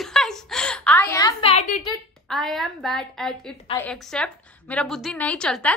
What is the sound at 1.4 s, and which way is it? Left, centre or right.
Speech, left.